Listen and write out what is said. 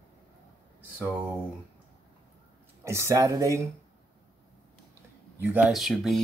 So it's Saturday. You guys should be